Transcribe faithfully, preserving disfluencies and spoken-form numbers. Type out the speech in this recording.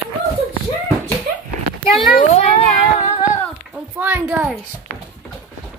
Whoa, I'm fine, guys.